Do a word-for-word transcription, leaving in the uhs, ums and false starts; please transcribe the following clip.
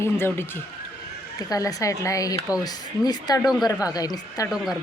हिंजवडीची. तिकडल्या साईडला आहे हे पाऊस. निस्ता डोंगर भाग आहे, निस्ता डोंगर.